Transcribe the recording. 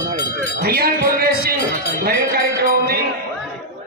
Ian bull racing live కార్యక్రమం ఉంది.